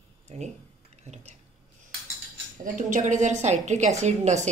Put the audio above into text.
आणि अर्धा. आता तुमच्याकडे जर सायट्रिक ॲसिड नसेल.